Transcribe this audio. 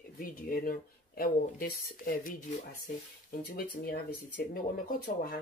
Video no ɛwɔ this video ase, nti wobɛtumi avisit. Mewɔ mekɔtɔ wɔ ha.